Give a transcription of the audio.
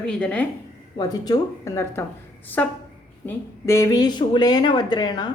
ബീജനെ വധിച്ചു എന്നർത്ഥം. ദേവീ ശൂലേന വജ്രേണ.